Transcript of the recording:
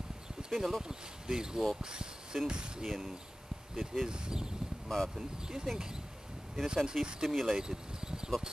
There's been a lot of these walks since Ian did his marathon. Do you think, in a sense, he stimulated lots